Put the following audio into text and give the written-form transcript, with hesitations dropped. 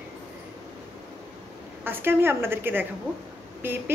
আজকে আমি আপনাদেরকে দেখাবো পেঁপে।